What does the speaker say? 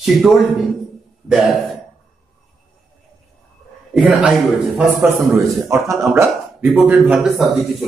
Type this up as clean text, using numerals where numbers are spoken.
She told me that, এখানে I রয়েছে, first person রয়েছে, অর্থাৎ আমরা রিপোর্টেড ভার্বের সাবজেক্টে চলে।